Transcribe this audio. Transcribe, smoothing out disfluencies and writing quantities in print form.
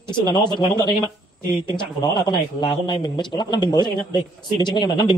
Thực sự là nó vượt ngoài mong đợi anh em ạ. Thì tình trạng của nó là con này là hôm nay mình mới chỉ có lắp 5 bình mới cho anh em nhé. Đây, xin đến chính anh em là 5 bình.